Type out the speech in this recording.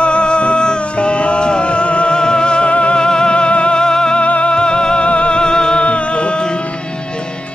संसार।